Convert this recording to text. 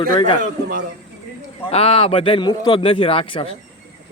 ટોયકા. આ બધાને મૂકતો જ નથી રાક્ષસ.